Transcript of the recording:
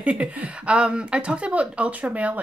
I talked about Ultra Male.